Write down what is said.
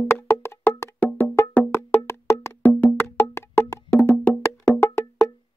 (no speech)